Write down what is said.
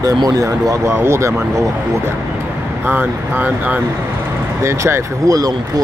Dem money and do a go a obeah man go work obeah. And dem try fi hold down poor.